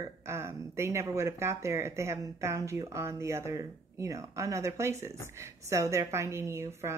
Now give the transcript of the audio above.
They never would have got there if they haven't found you on the other, you know, on other places. So they're finding you from